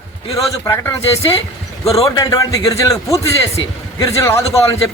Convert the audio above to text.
ఈ రోజు ప్రకటన చేసి రోడ్డు అటువంటి గిరిజనులకు పూర్తి చేసి గిరిజనులు ఆదుకోవాలని చెప్పి.